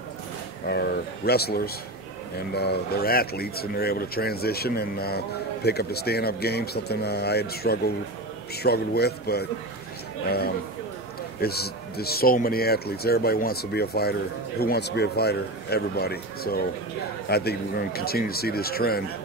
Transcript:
Are wrestlers, and they're athletes, and they're able to transition and pick up the stand-up game, something I had struggled with, but there's so many athletes. Everybody wants to be a fighter. Who wants to be a fighter? Everybody. So I think we're going to continue to see this trend.